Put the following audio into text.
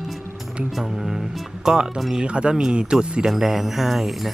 ติ้งตอง ก็ตรงนี้เขาจะมีจุดสีแดงๆให้นะ